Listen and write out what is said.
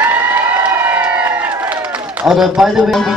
और by the way.